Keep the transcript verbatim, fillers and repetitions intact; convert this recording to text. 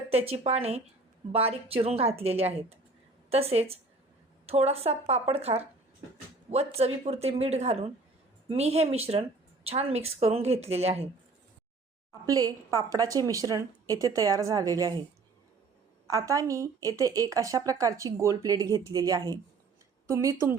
त्याची पाने बारीक चिरून घातलेली आहेत. तसेच थोडासा पापडखार व चवीपुरते मीठ घालून मी हे मिश्रण छान मिक्स करून घेतलेले आहे. आपले पापडाचे मिश्रण येथे तयार झालेले आहे. आता मी येथे एक अशा प्रकारची गोल प्लेट घेतलेली आहे. तुम्ही तुम.